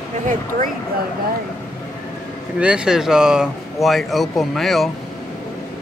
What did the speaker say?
They had three the other day. This is a white opal male.